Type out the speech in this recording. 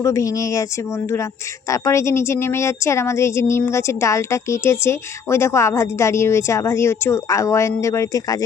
পুরো ভেঙে গেছে বন্ধুরা। তারপরে এই যে নিচে নেমে যাচ্ছে, আর আমাদের এই যে নিম গাছের ডালটা কেটেছে, ওই দেখো আভাদি দাঁড়িয়ে রয়েছে। আভাদি হচ্ছে অয়নদের বাড়িতে কাজে।